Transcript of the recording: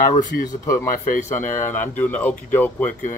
I refuse to put my face on there, and I'm doing the okey doke